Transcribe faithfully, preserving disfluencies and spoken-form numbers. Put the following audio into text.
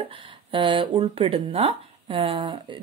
ഉൾപ്പെടുന്ന.